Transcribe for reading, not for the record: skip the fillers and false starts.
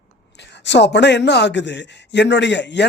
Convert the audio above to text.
So அப்போனா என்ன ஆகுது? என்னுடைய